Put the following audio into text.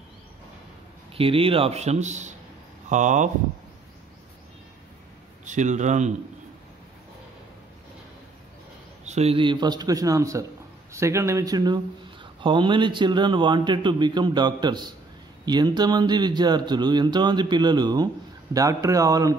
Career options of children. So ఇది first question answer. Second ఏమిచ్చిండు? How many children wanted to become doctors? ఎంతమంది విద్యార్థులు, ఎంతమంది పిల్లలు doctor కావాలను